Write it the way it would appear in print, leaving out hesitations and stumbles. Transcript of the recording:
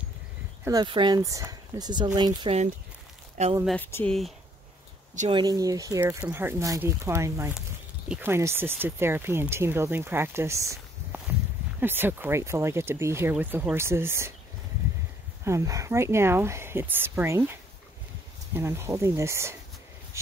Hello friends, this is Elaine Friend, LMFT, joining you here from Heart and Mind Equine, my equine assisted therapy and team building practice. I'm so grateful I get to be here with the horses. Right now it's spring and I'm holding this